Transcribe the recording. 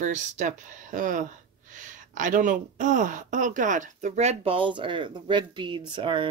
First step. I don't know. Oh God. The red beads are.